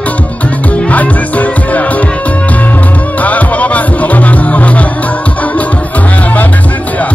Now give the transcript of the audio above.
Auntie Cynthia. Ah, Baba, Baba, Baba. Mami Cynthia.